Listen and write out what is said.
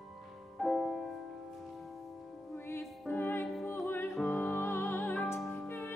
With thankful heart.